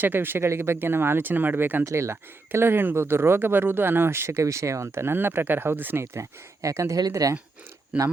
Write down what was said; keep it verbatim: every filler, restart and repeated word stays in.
ವಿಷಯಗಳಿಗೆ ಬಗ್ಗೆ ನಾವು ಆಲೋಚನೆ ಮಾಡಬೇಕಂತಲೇ ಇಲ್ಲ. ಕೆಲವರು ಹೇಳ್ಬೋದು ರೋಗ ಬರುವುದು ಅನಾವಶ್ಯಕ ವಿಷಯ ಅಂತ. ನನ್ನ ಪ್ರಕಾರ ಹೌದು ಸ್ನೇಹಿತರೆ. ಯಾಕಂತ ಹೇಳಿದರೆ ನಮ್ಮ.